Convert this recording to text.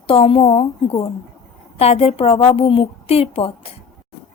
তম গুণ, তাদের প্রভাব ও মুক্তির পথ।